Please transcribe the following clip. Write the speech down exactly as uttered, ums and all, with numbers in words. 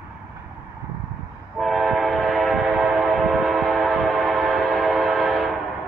(no speech)